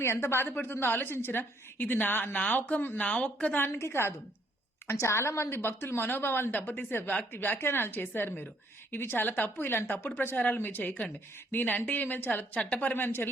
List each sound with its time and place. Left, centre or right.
0.0 s a woman's voice: left
3.5 s a woman's voice: left